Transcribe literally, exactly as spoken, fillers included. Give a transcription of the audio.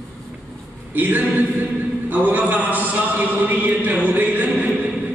إذن أو رفع الصائم نيته ليلا.